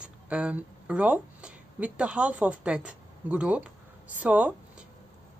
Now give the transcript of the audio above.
row with the half of that group. So